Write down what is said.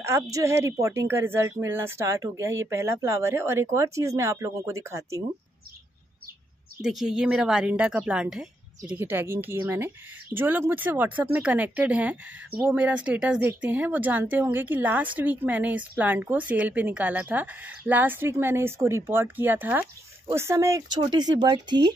अब जो है रिपोर्टिंग का रिजल्ट मिलना स्टार्ट हो गया है। ये पहला फ्लावर है। और एक और चीज़ मैं आप लोगों को दिखाती हूँ। देखिए ये मेरा वारिंडा का प्लांट है। ये देखिए टैगिंग की है मैंने। जो लोग मुझसे व्हाट्सएप में कनेक्टेड हैं वो मेरा स्टेटस देखते हैं, वो जानते होंगे कि लास्ट वीक मैंने इस प्लांट को सेल पे निकाला था। लास्ट वीक मैंने इसको रिपोर्ट किया था। उस समय एक छोटी सी बड थी।